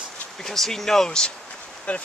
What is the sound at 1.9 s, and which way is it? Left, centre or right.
Speech, left.